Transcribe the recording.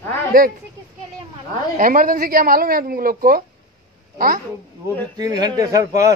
देख, इमरजेंसी क्या मालूम है तुम लोग को? हाँ? वो भी 3 घंटे सर पास।